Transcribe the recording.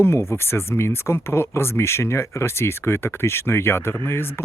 Домовився з Мінськом про розміщення російської тактичної ядерної зброї.